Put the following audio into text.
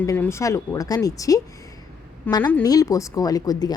2 నిమిషాలు ఉడకనిచ్చి మనం నీళ్ళు పోసుకోవాలి కొద్దిగా.